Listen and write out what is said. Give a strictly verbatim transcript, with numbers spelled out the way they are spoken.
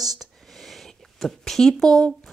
The people.